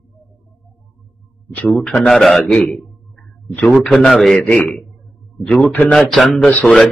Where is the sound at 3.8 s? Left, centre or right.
Centre.